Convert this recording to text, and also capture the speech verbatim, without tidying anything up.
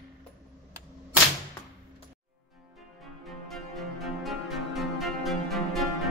(no speech)